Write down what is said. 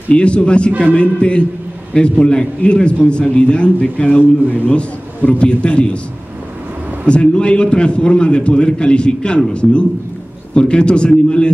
Y eso básicamente es por la irresponsabilidad de cada uno de los propietarios. O sea, no hay otra forma de poder calificarlos, ¿no? Porque estos animales